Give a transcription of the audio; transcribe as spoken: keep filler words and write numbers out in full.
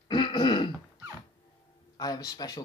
I have a special.